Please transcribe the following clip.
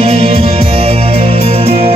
(no speech)